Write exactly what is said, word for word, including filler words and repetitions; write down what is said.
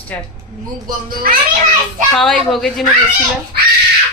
মুখ বন্ধ। সবাই ভোগের জন্য বসছিল।